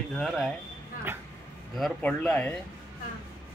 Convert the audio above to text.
घर आहे, घर पडलं आहे.